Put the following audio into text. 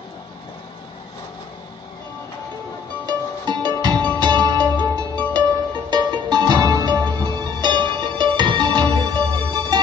(no speech)